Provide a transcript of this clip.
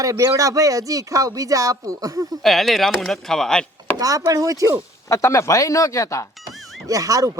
અરે બેવડા ભાઈ, હજી ખાવ, બીજા આપું. એ હાલે રામુ, નથી ખાવા, હાલ. કા પણ હું થયું? આ તમે ભાઈ ન કહેતા. એ હારું.